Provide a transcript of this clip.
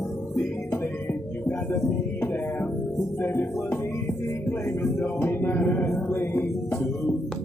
These days you gotta be down. Who said it was easy claiming no many women claim to.